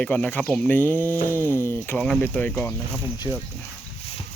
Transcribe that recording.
ก่อนนะครับ ผมนี่คล้องให้ใบเตยก่อนนะครับ ผมเชือก